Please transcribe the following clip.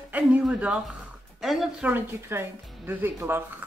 Een nieuwe dag en het zonnetje schijnt, dus ik lach.